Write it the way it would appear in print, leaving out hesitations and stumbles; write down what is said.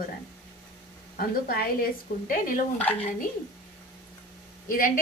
అందుకు ఆయిల్ వేసుకుంటే నిలవ ఉంటుందని. ఇదంటే.